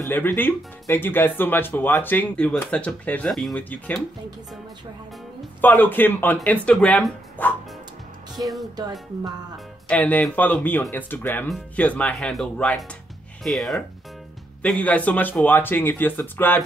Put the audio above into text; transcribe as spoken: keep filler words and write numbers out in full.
Celebrity. Thank you guys so much for watching. It was such a pleasure being with you, Kim. Thank you so much for having me. Follow Kim on Instagram, Kim dot ma. And then follow me on Instagram. Here's my handle right here. Thank you guys so much for watching. If you're subscribed,